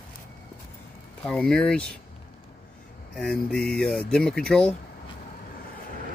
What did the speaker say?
Power mirrors and the dimmer control.